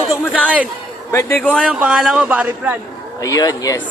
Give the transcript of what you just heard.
Tutok mo sa akin. Birthday ko ngayon, pangalan ko, Barry Fran. Ayun, yes.